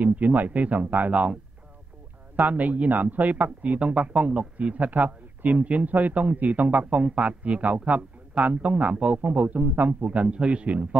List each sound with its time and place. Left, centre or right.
0.0 s speech: right
2.3 s a man's voice: right